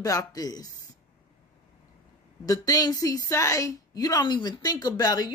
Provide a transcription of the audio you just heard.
About this. The things he say, you don't even think about it.